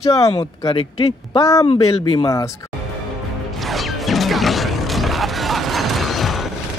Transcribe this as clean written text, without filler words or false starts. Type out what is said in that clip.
চমৎকার একটি Bumblebee mask.